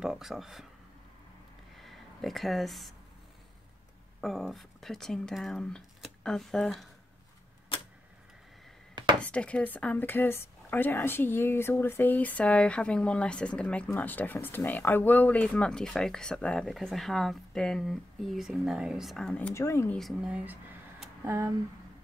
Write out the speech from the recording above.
Box off because of putting down other stickers and because I don't actually use all of these, so having one less isn't going to make much difference to me. I will leave the monthly focus up there because I have been using those and enjoying using those.